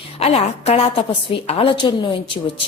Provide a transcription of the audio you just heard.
అలా కళా తపస్వి ఆలోచనలోంచి వచ్చిన.